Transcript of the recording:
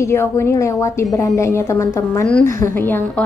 Video aku ini lewat di berandanya teman-teman yang